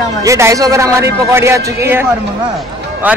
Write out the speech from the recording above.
ये 250 ग्राम हमारी पकौड़ी आ चुकी है। और।